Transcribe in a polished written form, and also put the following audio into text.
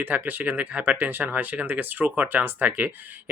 থাকলে সেখান থেকে হাইপারটেনশন হয়, সেখান থেকে স্ট্রোক হওয়ার চান্স থাকে।